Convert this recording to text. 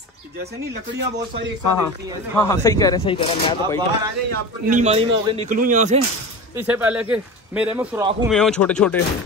जैसे नहीं लकड़ियां बहुत सारी एक साथ हिलती हैं। हाँ, सही कह रहे हैं, सही कह रहे हैं। मैं तो भाई आप बाहर आ जाइए, आपको नहीं नीमा नीमा हो गए, निकलूं यहाँ से, इससे पहले कि मेरे में सुराख हुए हों छोटे छोटे।